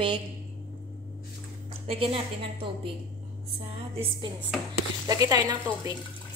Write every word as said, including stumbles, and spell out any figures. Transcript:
Lagyan natin ng tubig sa dispenser. Lagyan tayo ng tubig.